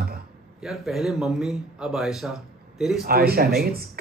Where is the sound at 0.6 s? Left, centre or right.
Centre.